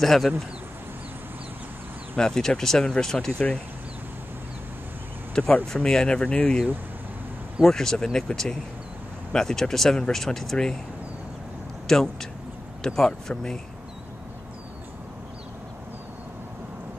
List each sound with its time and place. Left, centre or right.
0.0 s speech: centre
2.1 s speech: centre
5.4 s speech: centre
7.6 s speech: centre
11.9 s speech: centre